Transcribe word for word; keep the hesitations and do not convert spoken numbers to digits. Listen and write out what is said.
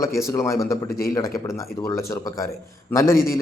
കേസുകളുമായി ബന്ധപ്പെട്ട് ജയിലിലടയ്ക്കപ്പെടുന്ന ഇതുപോലുള്ള ചെറുപ്പക്കാരെ നല്ല രീതിയിൽ.